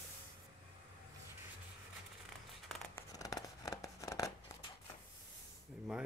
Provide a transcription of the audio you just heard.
Imaayi.